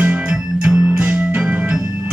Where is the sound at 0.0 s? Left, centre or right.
Centre.